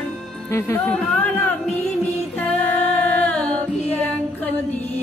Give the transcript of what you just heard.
เพราะโลกนี้มีเธอเพียงคนเดี